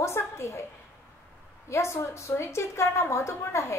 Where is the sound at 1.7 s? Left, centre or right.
Left.